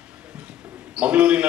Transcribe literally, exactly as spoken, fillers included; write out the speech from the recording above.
ಮಂಗಳೂರಿನ.